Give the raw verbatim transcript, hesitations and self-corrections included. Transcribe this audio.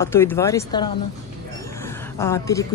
А то и два ресторана. А, перекусить.